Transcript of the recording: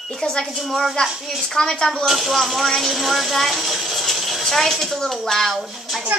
Because I could do more of that for you. Just comment down below if you want more, any more of that. Sorry if it's a little loud.